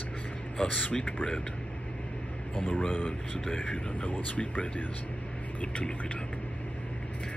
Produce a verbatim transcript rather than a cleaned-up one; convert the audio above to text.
A sweetbread on the road today. If you don't know what sweetbread is, good to look it up.